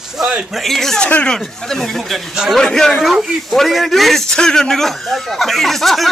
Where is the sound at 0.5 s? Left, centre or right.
Centre.